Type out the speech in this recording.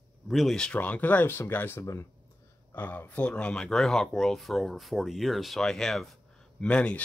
Really strong, because I have some guys that have been floating around my Greyhawk world for over 40 years, so I have many